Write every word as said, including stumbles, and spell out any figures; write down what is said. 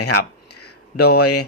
นะครับ โดย